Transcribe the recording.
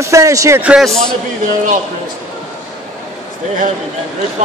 Finish here, Chris. You don't want to be there at all, Chris. Stay heavy, man. Great fight.